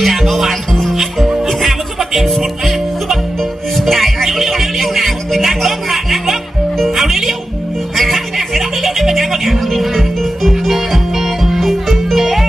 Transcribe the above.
ยาเบาหวาน อีห่ามันคือมาเตรียมสุดนะ คือมา ตาย เร็วๆ เร็วๆ นั่งลงค่ะ นั่งลง เอาเร็วๆ ทางแม่ใครลงเร็วๆ ได้เป็นยังไงเนี่ย